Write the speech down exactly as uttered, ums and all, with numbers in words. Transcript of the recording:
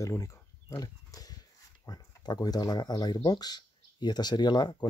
El único, ¿vale? Bueno, está cogida a la, a la Airbox y esta sería la conexión.